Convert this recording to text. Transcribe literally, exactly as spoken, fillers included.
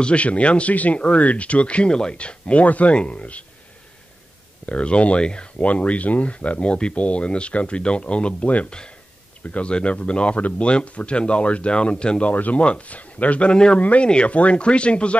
Position, the unceasing urge to accumulate more things. There is only one reason that more people in this country don't own a blimp. It's because they've never been offered a blimp for ten dollars down and ten dollars a month. There's been a near mania for increasing possessions.